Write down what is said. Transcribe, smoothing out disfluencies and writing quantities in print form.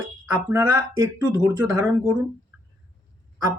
আপনারা একটু ধৈর্য ধারণ করুন।